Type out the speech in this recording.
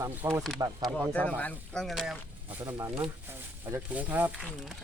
สามกล่องละ10 บาทสามกล่อง20 บาท ก้อนกันเลยครับ เอาแต่น้ำมันนะเอาจากถุงครับ อืม